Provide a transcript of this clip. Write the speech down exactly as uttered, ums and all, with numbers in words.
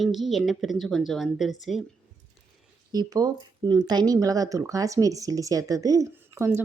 இங்கே எண்ணெய் பிரிஞ்சு கொஞ்சம் வந்துருச்சு. இப்போது தனி மிளகாத்தூள் காஷ்மீரி சில்லி சேர்த்தது கொஞ்சம்.